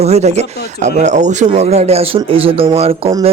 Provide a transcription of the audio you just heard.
হয়ে থাকে। আপনারা অবশ্যই মগরাহাটে আসুন, এসে তোমার কম দামে।